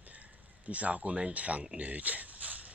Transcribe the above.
Dies Argument fangt nöd.